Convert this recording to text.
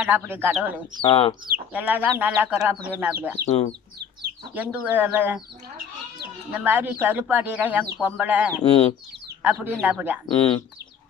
அப்படி கடவுள் எல்லாம் தான் நல்லா இருக்கிறோம் அப்படின்னு அப்படியா. எந்த இந்த மாதிரி கருப்பாடிறேன் எங்கள் பொம்பளை அப்படின்னு அப்படியா.